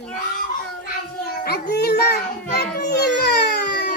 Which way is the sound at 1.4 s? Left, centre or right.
Left.